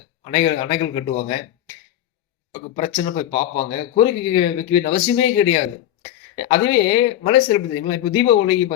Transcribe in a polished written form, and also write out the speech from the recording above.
அணைகள் அணைகள் கட்டுவாங்க. பிரச்சனை போய் பார்ப்பாங்க. கோரிக்கை வைக்க வேண்டிய அவசியமே கிடையாது. அதுவே மலேசியால எப்படி தெரியுங்களா? இப்போ தீபாவளிக்கு.